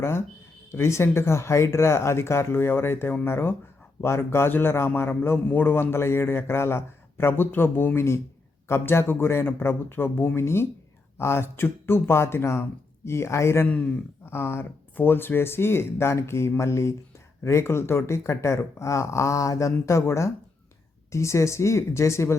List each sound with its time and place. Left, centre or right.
0.0 s a man's voice: left
13.7 s speech: centre
14.3 s speech: left